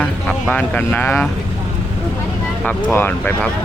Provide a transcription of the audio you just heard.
กลับบ้านกันนะ พักผ่อนไปพัก